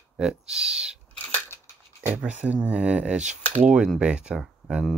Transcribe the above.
It's everything is flowing better, and